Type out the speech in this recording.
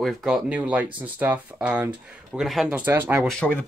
We've got new lights and stuff, and we're going to head downstairs and I will show you the